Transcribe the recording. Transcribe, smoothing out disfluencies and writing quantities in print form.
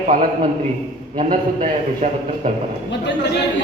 पालकमंत्री यांना सुद्धा या विषयाबद्दल कल्पना आहे. मध्यंतरी.